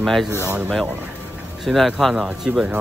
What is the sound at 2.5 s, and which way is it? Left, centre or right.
Speech, centre.